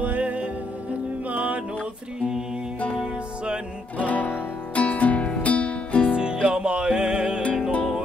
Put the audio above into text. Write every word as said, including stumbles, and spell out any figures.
Duerma nodriza en paz, y si llama él no.